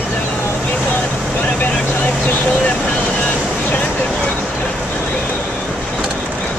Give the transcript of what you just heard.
We thought, what a better time to show them how the transit works.